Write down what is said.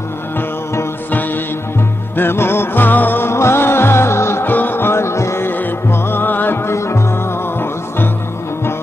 Hüseyin. Mukavveltu Ali Fatıma.